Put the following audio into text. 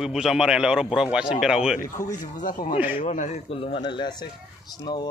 Buja mare le oro borok waising berawi. Khugui se buja ko Manali o na Kullu Manali ase snow.